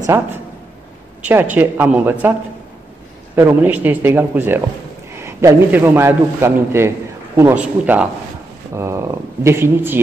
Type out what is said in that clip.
Ceea ce am învățat pe românește este egal cu 0. De altminteri vă mai aduc aminte cunoscuta definiție.